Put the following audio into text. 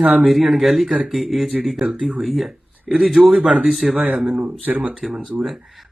ہاں، میری انگہلی کر کے ایہہ جیہڑی غلطی ہوئی ہے، ایہدی جو وی بندی سیوا ہے، مینوں سر متھے منظور ہے۔